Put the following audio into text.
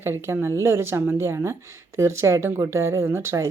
കഴിക്കാൻ നല്ലൊരു ചമ്മന്തിയാണ്. തീർച്ചയായിട്ടും കൂട്ടുകാർ ഇതൊന്ന് ട്രൈ.